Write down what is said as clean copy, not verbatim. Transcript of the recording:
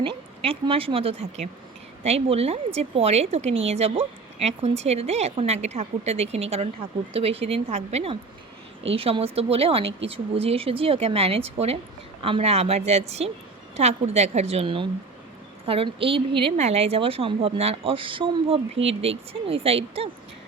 এক মাস মতো থাকে। তাই বললাম যে পরে তোকে নিয়ে যাব, এখন ছেড়ে দে, এখন আগে ঠাকুরটা দেখে নি, কারণ ঠাকুর তো বেশি দিন থাকবে না। এই সমস্ত বলে অনেক কিছু বুঝিয়ে সুঝিয়ে ওকে ম্যানেজ করে আমরা আবার যাচ্ছি ঠাকুর দেখার জন্য, কারণ এই ভিড়ে মেলায় যাওয়া সম্ভব না। আর অসম্ভব ভিড়, দেখছেন ওই সাইডটা।